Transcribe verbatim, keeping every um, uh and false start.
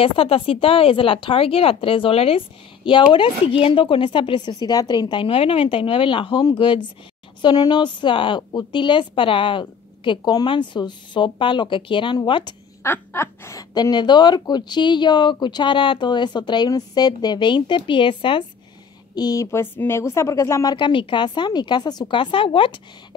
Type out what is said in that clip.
Esta tacita es de la Target a tres dólares. Y ahora siguiendo con esta preciosidad, treinta y nueve noventa y nueve en la Home Goods. Son unos uh, útiles para que coman su sopa, lo que quieran. What? Tenedor, cuchillo, cuchara, todo eso. Trae un set de veinte piezas. Y pues me gusta porque es la marca Mi Casa, Mi Casa, Su Casa, what?